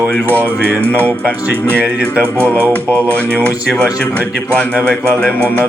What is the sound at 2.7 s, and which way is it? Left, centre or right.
Speech, centre.